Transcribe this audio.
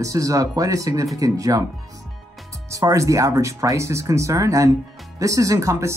This is quite a significant jump as far as the average price is concerned, and this is encompassing.